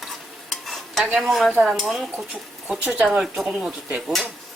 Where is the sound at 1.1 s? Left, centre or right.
Centre.